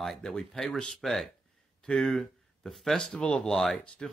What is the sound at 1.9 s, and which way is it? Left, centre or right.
Speech, left.